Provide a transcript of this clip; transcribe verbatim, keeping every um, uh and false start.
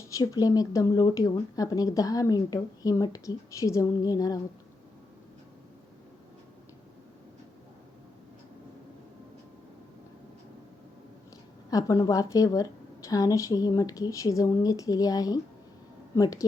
गॅसची फ्लेम एकदम लो ठेवून आपण एक दहा मिनटं ही मटकी शिजवून घेणार आहोत. आपण वाफेवर छान अशी ही मटकी शिजवून घेतलेली आहे. मटकी.